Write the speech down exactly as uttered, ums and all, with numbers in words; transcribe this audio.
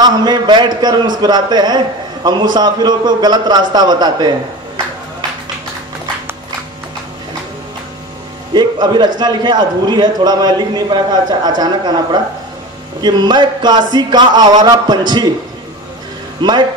में बैठकर मुस्कुराते हैं और मुसाफिरों को गलत रास्ता बताते हैं। एक अभी रचना लिखे, अधूरी है, थोड़ा मैं लिख नहीं पाया था, अचा, अचानक आना पड़ा कि मैं काशी का आवारा पंछी, मैं।